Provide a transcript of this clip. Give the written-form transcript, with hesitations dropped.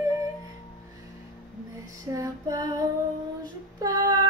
Mes chers parents, je pars.